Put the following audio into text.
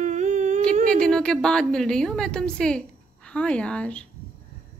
कितने दिनों के बाद मिल रही हूँ मैं तुमसे। हाँ यार।